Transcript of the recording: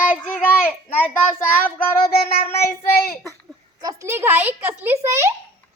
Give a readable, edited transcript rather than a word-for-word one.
करायची काय, नाहीतर साहेब करू देणार नाही सही. कसली घाई, कसली सही?